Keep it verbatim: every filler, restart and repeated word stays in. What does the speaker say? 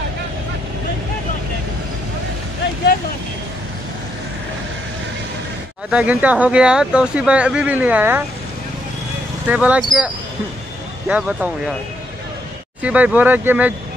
आधा घंटा हो गया, तौसीफ भाई अभी भी नहीं आया। उसने बोला क्या क्या बताऊं यार। तौसीफ भाई बोल रहा है कि मैं।